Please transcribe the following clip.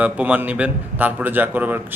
প্রমাণ নেবেন, তারপরে যা করবার।